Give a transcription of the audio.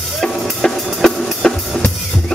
(no speech)